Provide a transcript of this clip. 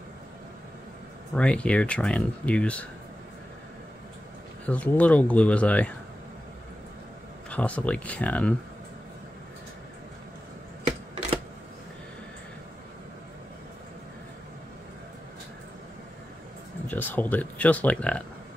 Right here, try and use as little glue as I possibly can. And just hold it just like that.